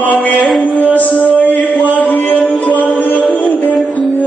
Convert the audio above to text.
Nghe mưa rơi qua hiên qua nước đêm khuya.